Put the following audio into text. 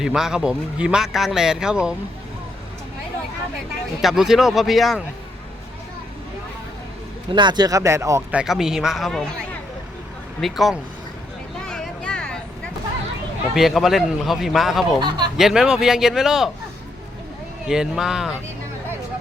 หิมะครับผม หิมะกลางแดดครับผม จับดูสิโลกพอเพียง ไม่น่าเชื่อครับแดดออกแต่ก็มีหิมะครับผม นี่กล้อง พอเพียงก็มาเล่นเขาหิมะครับผม เย็นไหมพอเพียงเย็นไหมโลก เย็นมาก